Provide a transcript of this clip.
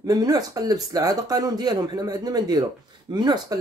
ممنوع تقلب السلعة، هذا قانون ديالهم، حنا ما عندنا ما نديرو، ممنوع تقلب.